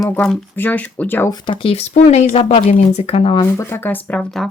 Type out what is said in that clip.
Mogłam wziąć udział w takiej wspólnej zabawie między kanałami, bo taka jest prawda.